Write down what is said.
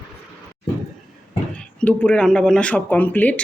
দুপুরে রান্নাবান্না সব কমপ্লিট।